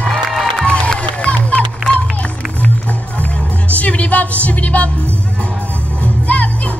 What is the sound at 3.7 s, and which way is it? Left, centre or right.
Music, left.